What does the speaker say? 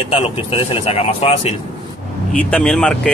Lo que a ustedes se les haga más fácil. Y también marqué